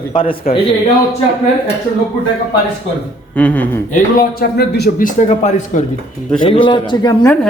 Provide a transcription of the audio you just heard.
Per square. এই যে এটা হচ্ছে আপনার 190 টাকা per square feet. হুম হুম হুম এইগুলো হচ্ছে আপনার 220 টাকা per square feet. এইগুলো হচ্ছে কি আপনার?